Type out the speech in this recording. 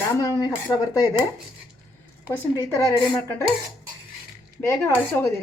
ರಾಮನವಮಿ ಹತ್ತಿರ ಬರ್ತಾ ಇದೆ. ಕೋಸಂಬರಿ ಈ ಥರ ರೆಡಿ ಮಾಡ್ಕೊಂಡ್ರೆ ಬೇಗ ಅಳಿಸೋಗೋದಿಲ್ಲ.